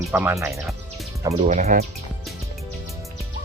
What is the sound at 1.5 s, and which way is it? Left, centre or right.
Speech, right.